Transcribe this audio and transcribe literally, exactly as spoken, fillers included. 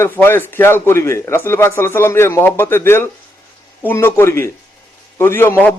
ফয়েজ খেয়াল করিবে, রাসূল পাক সাল্লাল্লাহু আলাইহি সাল্লাম এর মহব্বতে দিল পূর্ণ করিবে। তদীয় মহব্বত।